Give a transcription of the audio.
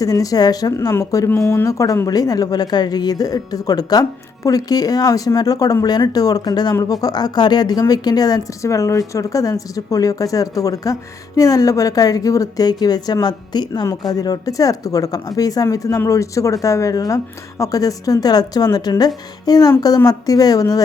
ഇതിന് ശേഷം നമുക്കൊരു 3 കുടംപുളി നല്ലപോലെ കഴുകിയത് ഇട്ട് കൊടുക്കാം. പുളിക്ക് ആവശ്യമായിട്ടുള്ള കുടംപുളിയാണ് ഇട്ട് കൊടുക്കേണ്ടത്. നമ്മളിപ്പോൾ കറി അധികം വെക്കേണ്ടത് അതനുസരിച്ച് വെള്ളം ഒഴിച്ച് കൊടുക്കുക, അതനുസരിച്ച് പുളിയൊക്കെ ചേർത്ത് കൊടുക്കുക. ഇനി നല്ലപോലെ കഴുകി വൃത്തിയാക്കി വെച്ച മത്തി നമുക്കതിലോട്ട് ചേർത്ത് കൊടുക്കാം. അപ്പോൾ ഈ സമയത്ത് നമ്മൾ ഒഴിച്ച് കൊടുത്ത വെള്ളം ഒക്കെ ജസ്റ്റ് ഒന്ന് തിളച്ച് വന്നിട്ടുണ്ട്. ഇനി നമുക്കത് മത്തി വേവുന്നത്.